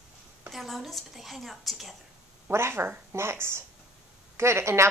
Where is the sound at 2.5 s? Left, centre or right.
Right.